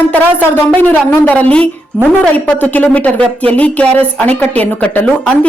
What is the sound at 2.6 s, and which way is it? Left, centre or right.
A woman's voice, left.